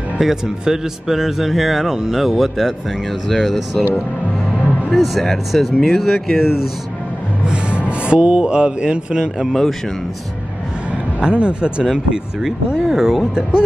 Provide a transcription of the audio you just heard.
They got some fidget spinners in here. I don't know what that thing is there. This little, what is that? It says music is full of infinite emotions. I don't know if that's an MP3 player or what that. Look